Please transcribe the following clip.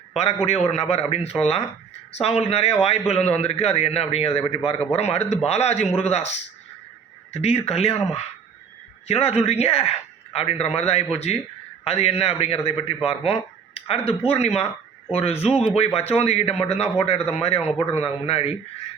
வரக்கூடிய ஒரு நபர் அப்படின்னு சொல்லலாம். ஸோ அவங்களுக்கு நிறைய வாய்ப்புகள் வந்து வந்திருக்கு. அது என்ன அப்படிங்கிறத பற்றி பார்க்க போகிறோம். அடுத்து பாலாஜி முருகதாஸ் திடீர் கல்யாணமா, என்னடா சொல்கிறீங்க அப்படின்ற மாதிரி தான் ஆகிப்போச்சு. அது என்ன அப்படிங்கிறதை பற்றி பார்ப்போம். அடுத்து பூர்ணிமா ஒரு ஜூக்கு போய் பச்சோந்தி கிட்ட மட்டும்தான் ஃபோட்டோ எடுத்த மாதிரி அவங்க போட்டிருந்தாங்க முன்னாடி.